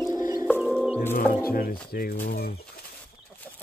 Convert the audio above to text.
They're all trying to stay warm.